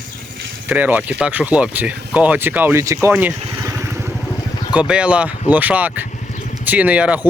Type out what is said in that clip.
3 роки. Так що, хлопці, кого цікавлять ці коні, кобила, лошак, ціни я рахую.